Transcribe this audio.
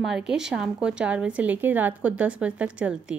Market शाम को 4 बजे से लेकर रात को 10 बजे तक चलती।